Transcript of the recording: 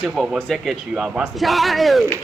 For secretary, you advance to. Chai!